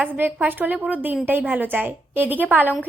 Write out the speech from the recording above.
Breakfast হলে পুরো দিনটাই ভালো যায়। এদিকে পালং।